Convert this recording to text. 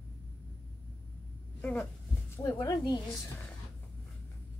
Wait, what are these?